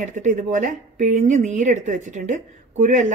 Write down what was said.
എടുത്തിട്ട് ഇതുപോലെ പിഴിഞ്ഞ് നീരെടുത്ത് വെച്ചിട്ടുണ്ട്. കുരു എല്ലാം.